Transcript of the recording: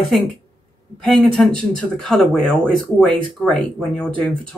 I think paying attention to the colour wheel is always great when you're doing photography.